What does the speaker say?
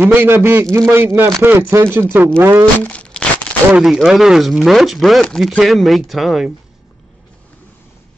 You might not pay attention to one or the other as much, but you can make time.